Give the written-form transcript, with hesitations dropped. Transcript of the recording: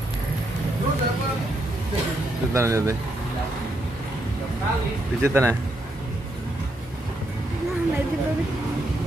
Cetan lihat deh. Pijitan ya? Nah, itu.